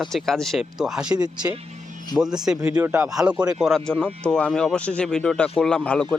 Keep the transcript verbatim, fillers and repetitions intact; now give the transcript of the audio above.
হচ্ছে কাজী সাহেব, তো হাসি দিচ্ছে, বলতেছে ভিডিওটা ভালো করে করার জন্য। তো আমি অবশেষে ভিডিওটা করলাম ভালো করে।